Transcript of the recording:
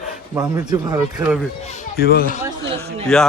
मामीची पण हालत खराब आहे. ही बघा या.